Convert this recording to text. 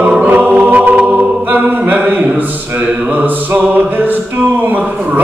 Row. Then many a sailor saw his doom.